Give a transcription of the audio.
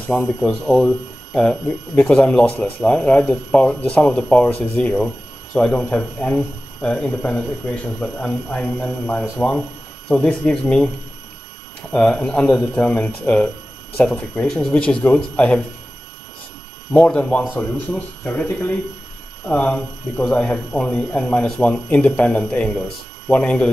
1 because I'm lossless, right? The sum of the powers is 0, so I don't have n independent equations, but I'm n minus 1. So this gives me an underdetermined set of equations, which is good. I have more than one solutions theoretically, because I have only n minus 1 independent angles. One angle